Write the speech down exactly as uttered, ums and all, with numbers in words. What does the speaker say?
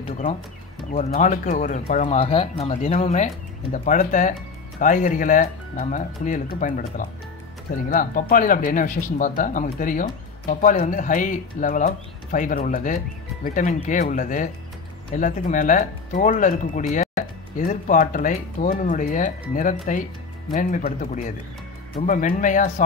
இருக்கிறோம். ஒரு நாளுக்கு ஒரு பழமாக நம்ம தினமுமே இந்த பழத்தை, காய்கறிகளை நம்ம குளியலுக்கு பயன்படுத்தலாம். சரிங்களா? பப்பாளியில் அப்படி என்ன விசேஷம்னு பார்த்தா நமக்கு தெரியும், பப்பாளி வந்து high level of fibre உள்ளது, விட்டமின் கே உள்ளது. எல்லாத்துக்கும் மேலே தோலில் இருக்கக்கூடிய எதிர்ப்பு ஆற்றலை, தோலினுடைய நிறத்தை மேன்மைப்படுத்தக்கூடியது. ரொம்ப மென்மையாக.